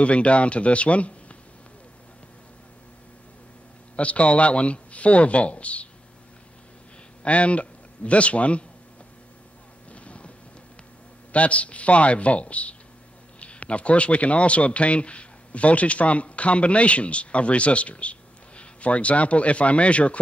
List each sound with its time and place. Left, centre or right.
0.0 s speech: left
3.9 s speech: left
7.2 s a man's voice: left
9.8 s a sound: left
11.3 s speech: left